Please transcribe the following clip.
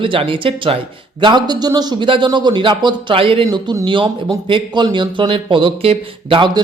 জানিয়েছে ট্রাই। গ্রাহকদের জন্য সুবিধাজনক ও নিরাপদ ট্রাইয়ের এই নতুন নিয়ম এবং ফেক কল নিয়ন্ত্রণের পদক্ষেপ গ্রাহকদের।